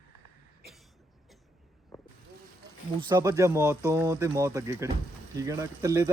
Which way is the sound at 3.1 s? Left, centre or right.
Centre.